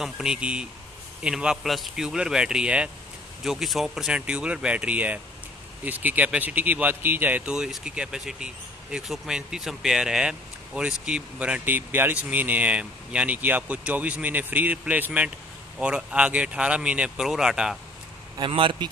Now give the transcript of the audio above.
Company की Innova plus tubular battery है, जो कि 100% ट्यूबुलर बैटरी है। इसकी कैपेसिटी की बात की जाए तो इसकी कैपेसिटी 135 एम्पेयर है और इसकी वारंटी 42 महीने है, यानी कि आपको 24 महीने फ्री रिप्लेसमेंट और आगे 18 महीने pro rata. MRP।